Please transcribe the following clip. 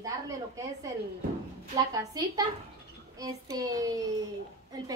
Darle lo que es la casita, el